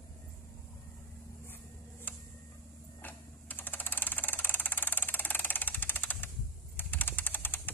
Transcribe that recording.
(no speech)